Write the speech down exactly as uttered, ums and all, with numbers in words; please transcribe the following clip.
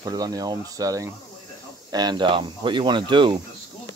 Put it on the ohm setting. And um, what you want to do